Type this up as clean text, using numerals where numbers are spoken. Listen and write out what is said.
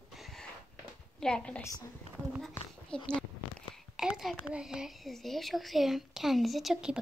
Arkadaşlar. Burada hepsine. Evet arkadaşlar, sizleri çok seviyorum. Kendinize çok iyi bakın.